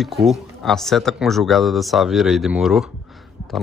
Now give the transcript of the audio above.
Ficou a seta conjugada da Saveiro aí, demorou? Tá.